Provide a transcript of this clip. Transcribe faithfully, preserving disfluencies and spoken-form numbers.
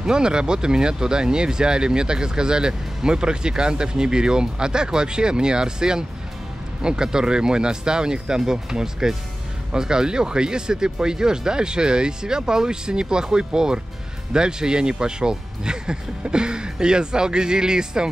Но на работу меня туда не взяли. Мне так и сказали, мы практикантов не берем. А так вообще мне Арсен, ну, который мой наставник там был, можно сказать, он сказал: Леха, если ты пойдешь дальше, из себя получится неплохой повар. Дальше я не пошел. Я стал газелистом.